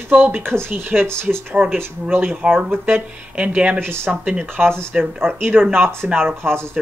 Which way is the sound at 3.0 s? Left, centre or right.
Right.